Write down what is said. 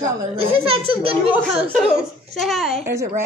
This is like some gonna be posted. Say hi. Is it red?